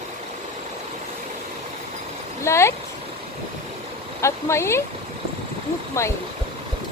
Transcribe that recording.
Like atmayı unutmayın.